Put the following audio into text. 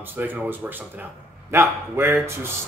So they can always work something out. Now, where to